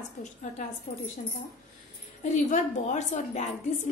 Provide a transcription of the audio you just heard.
Transportation था। River boats और बैर्गेस।